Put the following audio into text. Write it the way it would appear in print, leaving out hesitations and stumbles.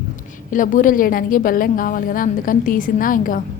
ఇలా బూరెలు చేయడానికి బెల్లం కావాలి కదా, అందుకని తీసిందా. ఇంకా.